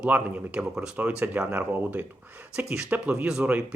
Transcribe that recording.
Обладнанням, яке використовується для енергоаудиту. Це ті ж тепловізори,